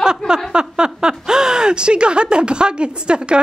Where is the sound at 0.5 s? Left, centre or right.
Centre.